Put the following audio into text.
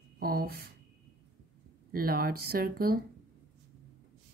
Of large circle.